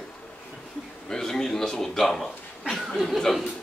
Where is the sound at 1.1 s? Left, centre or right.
Centre.